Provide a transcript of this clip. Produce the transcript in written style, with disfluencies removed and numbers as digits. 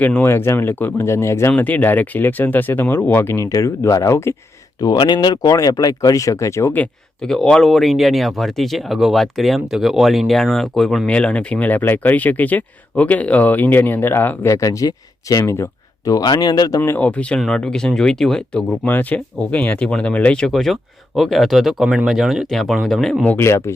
કે નો એક્ઝામ, એટલે કોઈ પણ જાતની એક્ઝામ નથી, ડાયરેક્ટ સિલેક્શન થશે તમારું walk in interview દ્વારા. ઓકે, તો આની અંદર કોણ એપ્લાય કરી શકે છે? ઓકે, તો કે ઓલ ઓવર ઇન્ડિયાની આ ભરતી છે. અગાઉ વાત કરીએ એમ, તો કે ઓલ ઇન્ડિયાના કોઈ પણ મેલ અને ફિમેલ એપ્લાય કરી શકે છે. ઓકે, ઇન્ડિયાની અંદર આ વેકન્સી છે મિત્રો. તો આની અંદર તમને ઓફિશિયલ નોટિફિકેશન જોઈતી હોય તો ગ્રુપમાં છે. ઓકે, અહીંયાથી પણ તમે લઈ શકો છો. ઓકે, અથવા તો કમેન્ટમાં જણાવજો, ત્યાં પણ હું તમને મોકલી આપીશ.